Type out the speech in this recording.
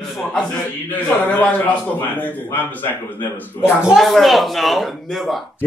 You know, this one I never ever score for United. Wan-Bissaka was never scored. Of course not now. Never.